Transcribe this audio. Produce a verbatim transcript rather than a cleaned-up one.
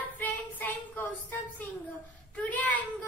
Friends, I am Kaustubh Singh. Today I am